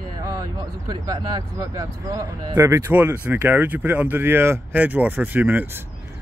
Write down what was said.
Yeah, oh, you might as well put it back now because we won't be able to write on it. There'll be toilets in the garage. You put it under the hairdryer for a few minutes.